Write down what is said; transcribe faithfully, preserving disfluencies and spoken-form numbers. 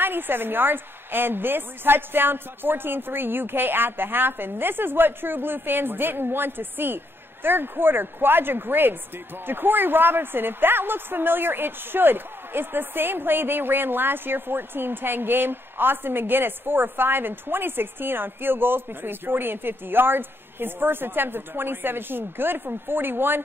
ninety-seven yards, and this touchdown, fourteen three U K at the half. And this is what True Blue fans didn't want to see. Third quarter, Quadra Griggs, Jacorey Robertson. If that looks familiar, it should. It's the same play they ran last year, fourteen ten game. Austin MacGinnis, four of five in twenty sixteen on field goals between forty and fifty yards. His first attempt of twenty seventeen, good from forty-one.